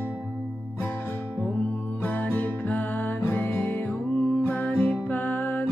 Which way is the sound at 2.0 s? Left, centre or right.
Centre.